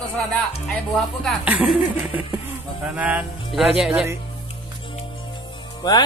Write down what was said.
Terus rada aya buah apa, Kang? Makanan khas dari.